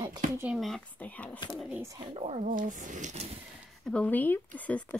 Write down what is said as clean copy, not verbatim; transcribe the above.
At TJ Maxx, they had some of these Hairdorables. I believe this is the